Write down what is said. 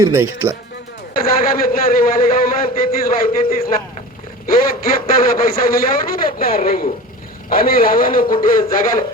निर्णय घेतला. जागा भेटणार नाही. मालेगाव मान 33 बाय 33 ना एक एकर पैसा दिल्यावर भेटणार नाही. आम्ही रावानं कुठे जागा.